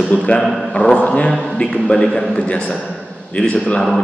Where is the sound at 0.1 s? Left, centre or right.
Left.